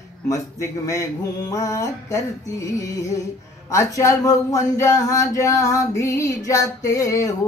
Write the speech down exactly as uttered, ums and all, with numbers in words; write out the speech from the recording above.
मस्तिष्क में घूमा करती है। आचार्य भगवान जहाँ जहाँ भी जाते हो।